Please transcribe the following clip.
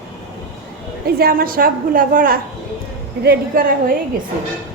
এই যে আমার সবগুলা বড়া রেডি করা হয়ে গেছে।